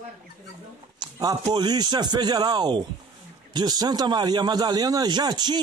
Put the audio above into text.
A Polícia Federal de Santa Maria Madalena já tinha